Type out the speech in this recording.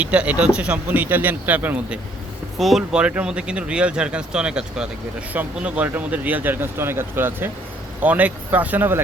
এটা হচ্ছে সম্পূর্ণ ইটালিয়ান ক্র্যাপের মধ্যে, ফুল বডিটার মধ্যে কিন্তু রিয়েল ঝাড়খান স্টোনের কাজ করা থাকবে। এটা সম্পূর্ণ বডিটার মধ্যে রিয়েল ঝাড়খান স্টোনের কাজ করা আছে। অনেক ফ্যাশনেবল।